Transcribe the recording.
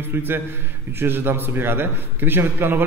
w stójce i czuję, że dam sobie radę. Kiedyś nawet planowaliśmy